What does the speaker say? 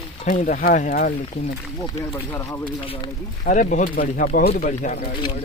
कहीं रहा है यार, लेकिन वो पेड़ बढ़िया रहा वो गाड़ी में। अरे बहुत बढ़िया, बहुत बढ़िया।